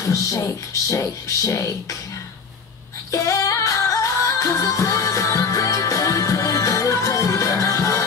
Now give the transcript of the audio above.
Shake, shake, shake. Yeah. 'Cause the players gonna play, play, play, play, play.